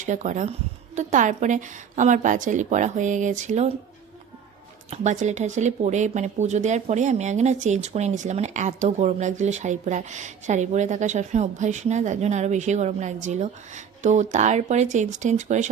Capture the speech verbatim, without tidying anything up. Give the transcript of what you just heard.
করা। তো তারপরে আমার পাঁচালি পড়া হয়ে গেছিলো। পাঁচালি ঠাচালি পরে মানে পুজো দেওয়ার পরে আমি আগে না চেঞ্জ করে নিয়েছিলাম, মানে এত গরম লাগছিলো শাড়ি পরা, শাড়ি পরে থাকা সবসময় অভ্যাস না, তার জন্য আরও বেশি গরম লাগছিলো। তো তারপরে চেঞ্জ টেঞ্জ করে।